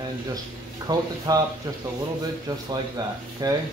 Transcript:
And just coat the top just a little bit, just like that, okay?